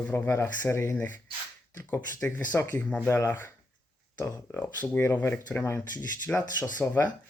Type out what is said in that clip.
W rowerach seryjnych, tylko przy tych wysokich modelach to obsługuje rowery, które mają 30 lat, szosowe.